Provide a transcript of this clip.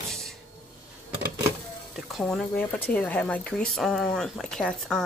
The corner red potato. I have my grease on, my cast iron.